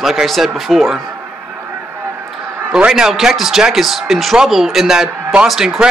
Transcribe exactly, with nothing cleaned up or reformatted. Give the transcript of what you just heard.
Like I said before. But right now, Cactus Jack is in trouble in that Boston Crab.